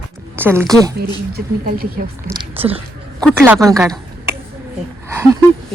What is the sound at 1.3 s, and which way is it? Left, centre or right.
Speech, right.